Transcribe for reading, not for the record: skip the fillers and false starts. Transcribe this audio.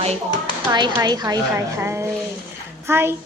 Hi hi hi hi hi hi.